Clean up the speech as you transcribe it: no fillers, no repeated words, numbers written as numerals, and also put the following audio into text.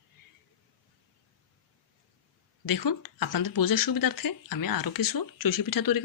দেখুন, আপনাদের বোঝার সুবিধার্থে আমি আরও কিছু চুষি পিঠা তৈরি।